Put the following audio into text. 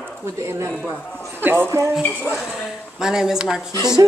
With the Atlanta Bra. Okay. My name is Marquisha.